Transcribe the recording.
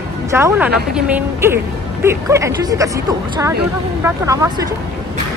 Jauh lah nak pergi main. Eh, babe, ke entrance kat situ? Macam ada orang beratur nak masuk je.